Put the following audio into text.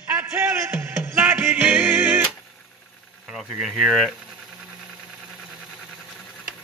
I tell it like it is. I don't know if you can hear it.